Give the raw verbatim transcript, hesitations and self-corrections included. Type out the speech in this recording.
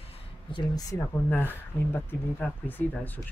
Michele Messina, con l'imbattibilità acquisita adesso.